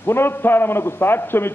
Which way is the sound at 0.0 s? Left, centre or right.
Left.